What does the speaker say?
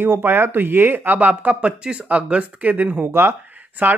हो पाया, तो ये अब आपका 25 अगस्त के दिन होगा।